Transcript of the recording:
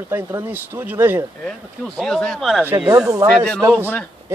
Tá entrando em estúdio, né, Jean? É, daqui uns dias, né? Maravilha. Chegando lá, CD novo, né?